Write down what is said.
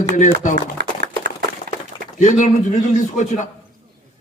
తెలియజేస్తా ఉన్నా. కేంద్రం నుంచి నిధులు తీసుకొచ్చిన.